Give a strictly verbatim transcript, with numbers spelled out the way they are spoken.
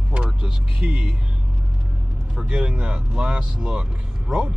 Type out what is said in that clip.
Airport is key for getting that last look. Road.